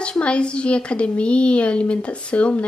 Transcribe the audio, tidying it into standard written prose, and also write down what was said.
Mais de academia, alimentação, né?